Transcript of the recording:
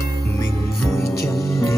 Mình vui chẳng.